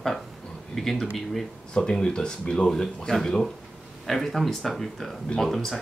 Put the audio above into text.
Part begin to be red. Starting with the below, is it? What's it below? Every time we start with the below. Bottom side.